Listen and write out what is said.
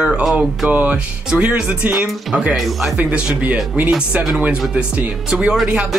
Oh gosh. So here's the team. Okay, I think this should be it. We need 7 wins with this team. So we already have this